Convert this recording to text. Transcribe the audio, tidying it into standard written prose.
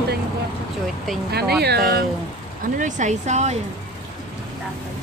ជួយទិញគាត់ទៅ អានេះដូចស្រីសយ។